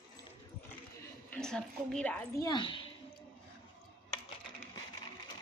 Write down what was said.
सबको गिरा दिया।